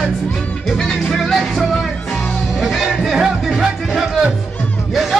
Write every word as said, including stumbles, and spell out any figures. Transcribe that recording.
If you're into electrolytes, if you're into healthy vegetables, you